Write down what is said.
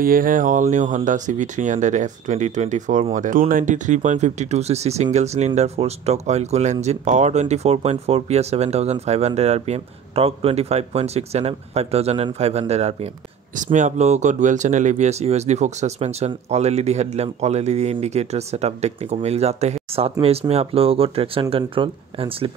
ये है all new Honda CB 300F 2024 model। 293.52 cc single cylinder 4 stroke oil cool engine, power 24.4 PS 7500 RPM, torque 25.6 Nm 5500 RPM। इसमें आप लोगों को dual channel ABS, USD fork suspension, all LED headlamp, all LED indicator setup देखने को मिल जाते हैं। साथ में इसमें आप लोगों को traction control and slip।